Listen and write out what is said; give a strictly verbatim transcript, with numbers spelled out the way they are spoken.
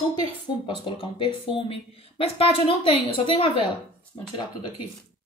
Um perfume, posso colocar um perfume. Mas, Paty, eu não tenho, eu só tenho uma vela. Vamos tirar tudo aqui.